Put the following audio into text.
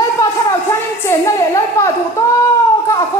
Lalpa Thlarau Thianghlim chenna leh Lalpa duh tawka a khaw.